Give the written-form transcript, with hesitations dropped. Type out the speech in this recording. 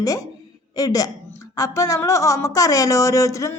ഇടുക. അപ്പോൾ നമുക്കറിയാലോ ഓരോരുത്തരും.